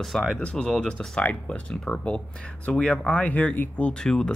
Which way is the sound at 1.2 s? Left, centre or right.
Left.